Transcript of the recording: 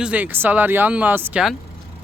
Gündüzleyin kısalar yanmazken.